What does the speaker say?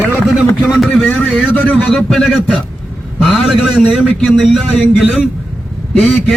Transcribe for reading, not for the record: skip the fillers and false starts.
കേരളത്തിന്റെ മുഖ്യമന്ത്രി വേറെ ഏതൊരു വകുപ്പിനകത്ത് ആളുകളെ നിയമിക്കുന്നില്ല എങ്കിലും ഈ